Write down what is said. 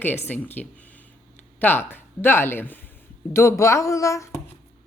М'якесенькі. Так, далі. Добавила.